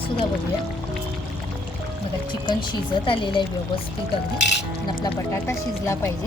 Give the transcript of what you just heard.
सुद्धा बघूया. बघा, चिकन शिजत आलेलं आहे व्यवस्थित अगदी आणि आपला बटाटा शिजला पाहिजे.